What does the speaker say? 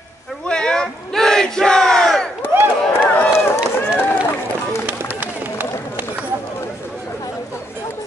And where? Nature!